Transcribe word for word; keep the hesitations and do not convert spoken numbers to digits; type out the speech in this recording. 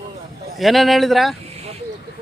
ಏನೇನು ಹೇಳಿದ್ರ?